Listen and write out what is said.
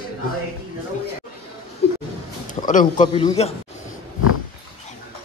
अरे हुक्का पी लूँ क्या?